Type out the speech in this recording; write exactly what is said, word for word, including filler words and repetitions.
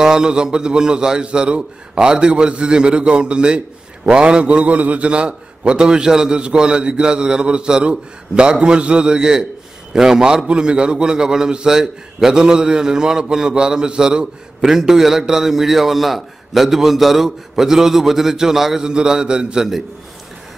కలహాలను సంప్రదింపులను సాగిస్తారు. ఆర్థిక పరిస్థితి మెరుగ్గా ఉంటుంది. వాహనం కొనుగోలు సూచన, కొత్త విషయాలను తెలుసుకోవాలనే జిజ్ఞాసలు కనపరుస్తారు. డాక్యుమెంట్స్లో జరిగే మార్పులు మీకు అనుకూలంగా పరిణమిస్తాయి. గతంలో జరిగిన నిర్మాణ పనులను ప్రారంభిస్తారు. Print, electronic media వలన లబ్ధి పొందుతారు. ప్రతిరోజు ప్రతినిత్యం నాగసింధూరాన్ని ధరించండి.